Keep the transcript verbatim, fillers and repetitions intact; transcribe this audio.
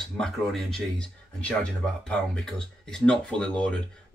Macaroni and cheese and charging about a pound because it's not fully loaded.